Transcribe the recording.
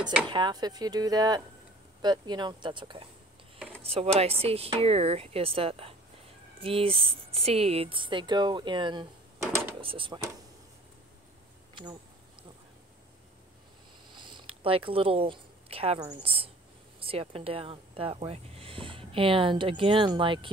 In half if you do that, but you know, that's okay. So what I see here is that these seeds, they go in, it goes this way. No, no. Like little caverns. See, up and down that way. And again, like